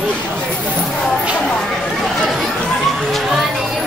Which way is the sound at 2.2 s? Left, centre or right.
Centre.